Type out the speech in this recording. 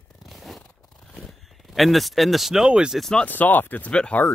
And the snow is, it's not soft, it's a bit hard.